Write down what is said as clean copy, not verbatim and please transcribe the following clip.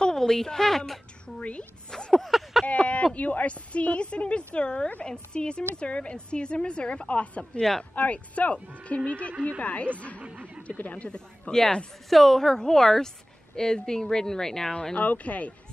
Holy heck. Treats. And you are season reserve and season reserve and season reserve. Awesome. Yeah. All right. So can we get you guys to go down to the photos? Yes. So her horse is being ridden right now. And Okay.